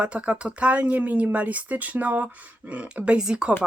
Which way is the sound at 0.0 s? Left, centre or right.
Right.